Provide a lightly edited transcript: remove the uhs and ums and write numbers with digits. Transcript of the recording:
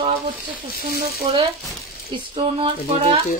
সব হচ্ছে খুব সুন্দর করে স্টোন ওয়ার্ক করা।